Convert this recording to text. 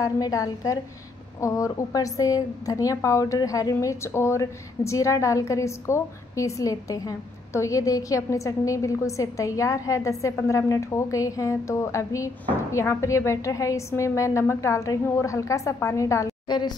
में डालकर और ऊपर से धनिया पाउडर, हरी मिर्च और जीरा डालकर इसको पीस लेते हैं। तो ये देखिए अपनी चटनी बिल्कुल से तैयार है। 10 से 15 मिनट हो गए हैं। तो अभी यहाँ पर ये बैटर है, इसमें मैं नमक डाल रही हूँ और हल्का सा पानी डालकर।